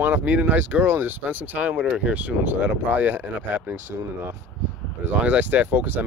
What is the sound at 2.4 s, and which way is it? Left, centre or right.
Speech, right.